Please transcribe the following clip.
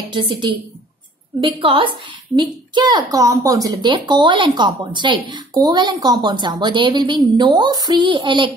Electricity, because മിക്ക കോമ്പൗണ്ട്സിലും they covalent compounds, right? Covalent compounds ആകുമ്പോൾ there will be no free.